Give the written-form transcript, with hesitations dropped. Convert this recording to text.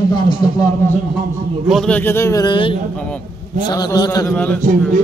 Danışdıqlarımızın hamısını Fuad bəy, gedək verək. Tamam. Sənədləri təqdim Deməli,